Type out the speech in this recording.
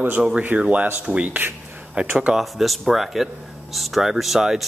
I was over here last week. I took off this bracket, this driver's side.